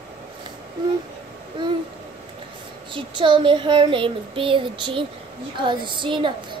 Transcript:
She told me her name is Billie Jean because I seen her.